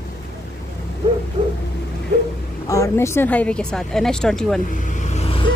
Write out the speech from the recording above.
और national highway के साथ NH 21।